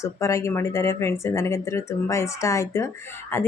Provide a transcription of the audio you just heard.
ಸೂಪರಾಗಿ ಮಾಡಿದ್ದಾರೆ ಫ್ರೆಂಡ್ಸ್. ನನಗಂತೂ ತುಂಬ ಇಷ್ಟ ಆಯಿತು.